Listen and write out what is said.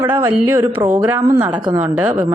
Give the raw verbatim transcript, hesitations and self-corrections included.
ഇവിടെ വലിയൊരു പ്രോഗ്രാമും നടക്കുന്നുണ്ട്.